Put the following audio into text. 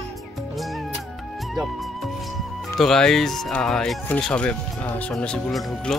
তো গাইজ এক্ষুনি সবে সন্ন্যাসীগুলো ঢুকলো।